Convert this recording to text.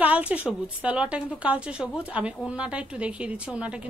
কালচে সবুজ, সালোয়ারটা কিন্তু কালচে সবুজ। আমি ওড়নাটা একটু দেখিয়ে দিচ্ছি, ওড়নাটা।